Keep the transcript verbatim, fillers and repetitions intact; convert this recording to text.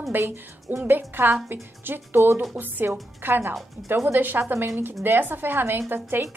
Também um backup de todo o seu canal. Então eu vou deixar também o link dessa ferramenta Take.